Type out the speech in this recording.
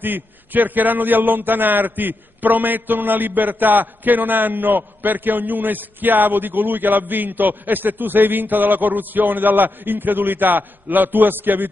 Cercheranno di allontanarti, promettono una libertà che non hanno, perché ognuno è schiavo di colui che l'ha vinto, e se tu sei vinto dalla corruzione, dalla incredulità, la tua schiavitù.